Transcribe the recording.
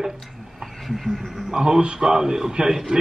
My whole squad lit, okay?